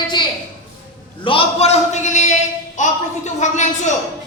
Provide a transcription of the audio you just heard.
লব বড় হতে গেলে অপ্রকৃত ভগ্নাংশ।